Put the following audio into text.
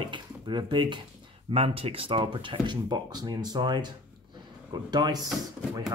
With a big Mantic style protection box on the inside. Got dice. We have